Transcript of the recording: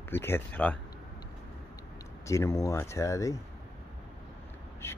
بكثرة. ديناموات هذه.